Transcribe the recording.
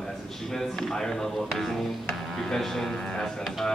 As achievements, higher level of reasoning, retention, task on time.